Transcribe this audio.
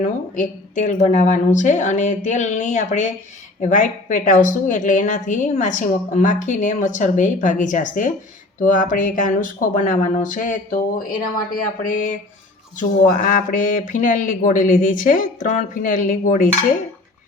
એક તેલ બનાવવાનું છે અને તેલની આપણે વ્હાઈટ પેટાવશું એટલે એનાથી માખીને મચ્છર બે ભાગી જશે. તો આપણે એક આ નુસ્ખો બનાવવાનો છે. તો એના માટે આપણે જુઓ, આ આપણે ફિનાઇલની ગોળી લીધી છે, 3 ફિનાઇલની ગોળી છે.